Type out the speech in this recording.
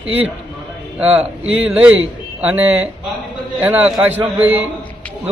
ઈટ એ લઈ અને એના કાશીરામભાઈ.